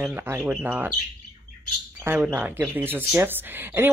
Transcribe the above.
I would not give these as gifts. Anyway.